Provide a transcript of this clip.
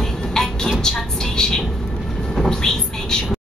At Gimcheon Station. Please make sure.